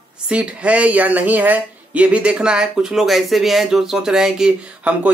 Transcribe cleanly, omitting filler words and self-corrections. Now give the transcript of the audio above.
Seat है या नहीं है, ये भी देखना है। कुछ लोग ऐसे भी हैं जो सोच रहे हैं कि हमको।